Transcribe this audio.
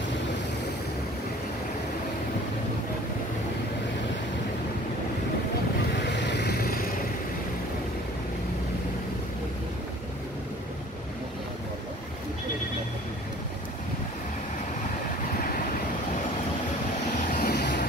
(no speech)